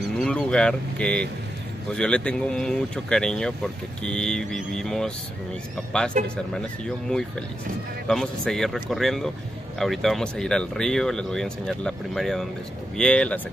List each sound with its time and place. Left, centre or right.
0.2 s speech: centre
6.2 s speech: right
8.1 s speech: centre